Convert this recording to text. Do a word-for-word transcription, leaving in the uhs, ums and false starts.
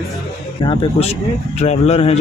यहाँ पे कुछ ट्रैवलर हैं।